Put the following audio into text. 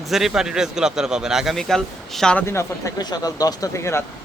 Luxury party ড্রেসগুলো আপনারা পাবেন। আগামীকাল সারাদিন অফার থাকবে, সকাল 10টা থেকে রাত।